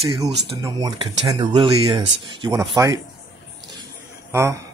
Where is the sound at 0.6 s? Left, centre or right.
Centre.